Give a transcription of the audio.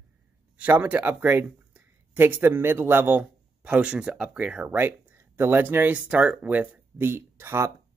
Shaman to upgrade takes the mid-level potions to upgrade her, right? The legendaries start with the top.